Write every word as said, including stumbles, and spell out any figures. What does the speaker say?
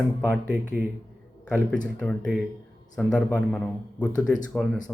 పార్టీకి కల్పించినటువంటి సందర్భాన్ని మనం గుర్తు తెచ్చుకోవాలని.